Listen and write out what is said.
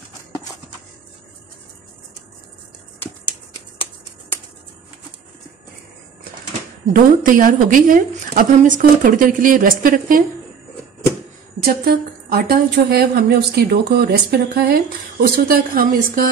Dough तैयार हो गई है। अब हम इसको थोड़ी देर के लिए रेस्ट पे रखते हैं। जब तक आटा जो है हमने उसकी डो को रेस्ट पे रखा है, उस वक्त तक हम इसका